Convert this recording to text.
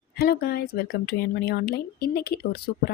Hello guys, welcome to Enmani online. இன்றைக்கி ஒரு சூப்பரான